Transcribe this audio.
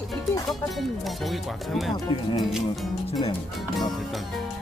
이게 똑같은 거. 속이 꽉 찼네요. 예, 이거 전에 일단.